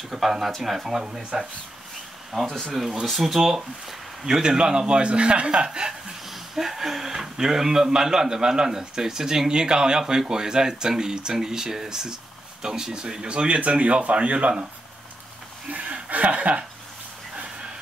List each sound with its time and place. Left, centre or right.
0.1 s speech: centre
0.5 s speech: centre
4.3 s a man's voice: right
5.7 s speech: right
6.2 s speech: centre
9.5 s speech: right
13.3 s a man's voice: right
13.6 s speech: right
15.7 s speech: right